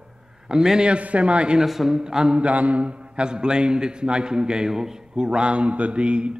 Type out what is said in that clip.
And many a semi-innocent undone has blamed its nightingales who round the deed.